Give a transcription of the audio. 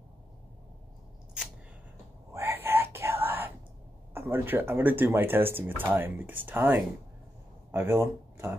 We're gonna kill him. I'm gonna do my testing with time because time, my villain, time.